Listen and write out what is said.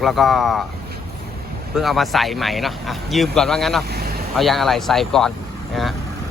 แล้วก็ เพิ่งเอามาใส่ใหม่เนาะอ่ะยืมก่อนว่างั้นเนาะเอายางอะไหล่ใส่ก่อนนะฮะ